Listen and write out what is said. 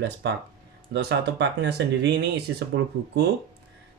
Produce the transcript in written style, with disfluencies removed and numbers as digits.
Pak. Untuk satu paknya sendiri ini isi 10 buku.